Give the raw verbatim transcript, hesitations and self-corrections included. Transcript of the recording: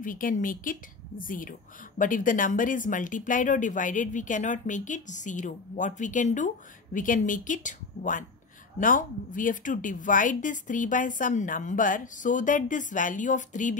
We can make it zero. But if the number is multiplied or divided, we cannot make it zero. What we can do? We can make it one. Now we have to divide this three by some number so that this value of three